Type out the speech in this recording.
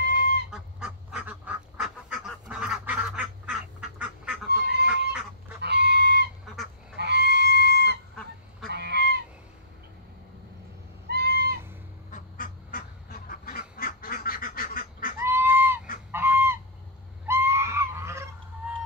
(no speech)